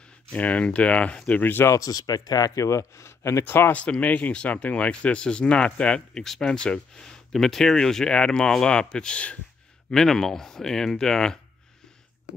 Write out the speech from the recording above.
And the results are spectacular. And the cost of making something like this is not that expensive. The materials, you add them all up, it's minimal. And